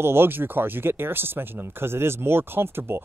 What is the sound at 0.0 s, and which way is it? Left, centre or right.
Speech, right.